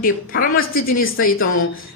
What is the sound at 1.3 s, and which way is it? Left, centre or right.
Speech, left.